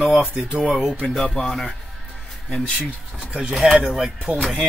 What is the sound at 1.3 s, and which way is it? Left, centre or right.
Speech, centre.